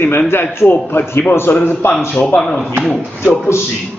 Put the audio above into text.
你们在做题目的时候，那个是棒球棒那种题目就不行。